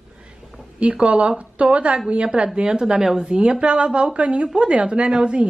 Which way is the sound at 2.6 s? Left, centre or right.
Right.